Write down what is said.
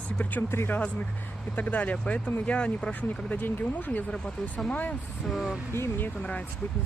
Причем три разных и так далее. Поэтому я не прошу никогда деньги у мужа, я зарабатываю сама, и мне это нравится, быть.